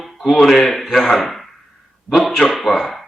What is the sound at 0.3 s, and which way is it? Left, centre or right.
Speech, centre.